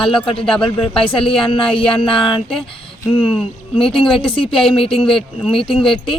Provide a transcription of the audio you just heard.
మళ్ళీ ఒకటి డబల్ పైసలు ఇయ్యన్నా ఇయ్యన్నా అంటే మీటింగ్ పెట్టి, సిపిఐ మీటింగ్ పెట్టి.